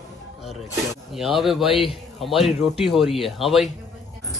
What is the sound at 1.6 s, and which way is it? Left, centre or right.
Speech, centre.